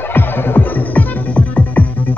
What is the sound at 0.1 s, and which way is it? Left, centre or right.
Music, left.